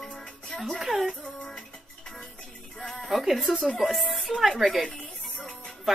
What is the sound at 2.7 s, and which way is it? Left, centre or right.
Music, centre.